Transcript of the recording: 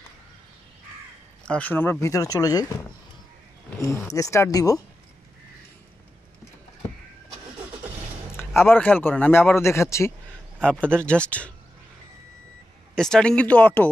আসুন আমরা ভিতরে চলে যাই, স্টার্ট দিব। আবারও খেয়াল করেন, আমি আবারও দেখাচ্ছি আপনাদের। জাস্ট স্টার্টিং কিন্তু অটো।